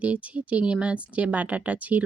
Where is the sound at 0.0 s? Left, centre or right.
Right.